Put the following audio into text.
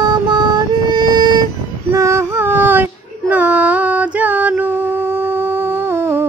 আমারে না হয় না জানো।